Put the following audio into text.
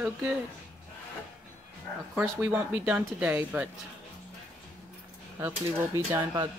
So good. Of course, we won't be done today, but hopefully we'll be done by